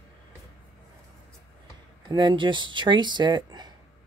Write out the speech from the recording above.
And then just trace it.